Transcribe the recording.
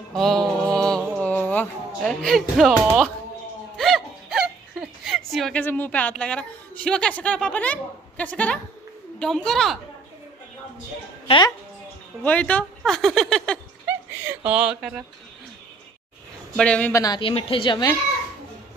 ओ, ओ। शिवा कैसे मुंह पे हाथ लगा रहा। शिवा कैसे करा पापा ने, कैसे करा, डम करा है वही तो। ओ करा। बड़े मम्मी बना रही है मिठे जमे।